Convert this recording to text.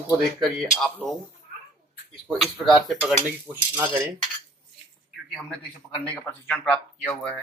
को देखकर ये आप लोग इसको इस प्रकार से पकड़ने की कोशिश ना करें, क्योंकि हमने तो इसे पकड़ने का प्रशिक्षण प्राप्त किया हुआ है।